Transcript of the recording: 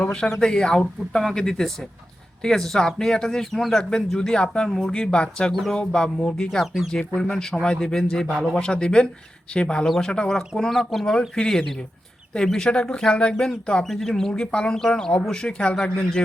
ভালোবাসাটাতে এই আউটপুটটা আমাকে দিতেছে, ঠিক আছে। সো আপনি একটা জিনিস মনে রাখবেন, যদি আপনার মুরগির বাচ্চাগুলো বা মুরগিকে আপনি যে পরিমাণ সময় দেবেন, যে ভালোবাসা দেবেন, সেই ভালোবাসাটা ওরা কোনো না কোনোভাবে ফিরিয়ে দিবে। তো এই বিষয়টা একটু খেয়াল রাখবেন। তো আপনি যদি মুরগি পালন করেন অবশ্যই খেয়াল রাখবেন যে।